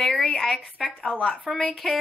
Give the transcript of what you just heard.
I expect a lot from my kids.